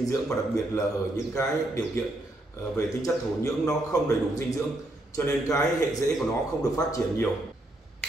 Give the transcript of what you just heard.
Dưỡng và đặc biệt là ở những cái điều kiện về tính chất thổ nhưỡng nó không đầy đủ dinh dưỡng, cho nên cái hệ rễ của nó không được phát triển nhiều.